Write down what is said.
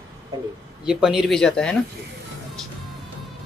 पनीर. ये पनीर भी जाता है ना? अच्छा.